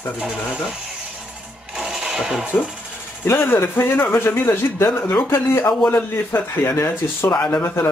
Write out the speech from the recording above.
من هذا إلى غير ذلك. فهي لعبة جميلة جدا. أدعوك لي أولا لفتح يعني هذه السرعة على مثلا.